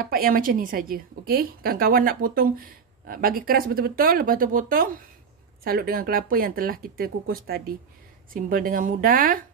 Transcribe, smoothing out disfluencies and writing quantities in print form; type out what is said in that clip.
Dapat yang macam ni saja. Okey, kawan-kawan nak potong, bagi keras betul-betul, lepas tu potong, salut dengan kelapa yang telah kita kukus tadi. Simple dengan mudah.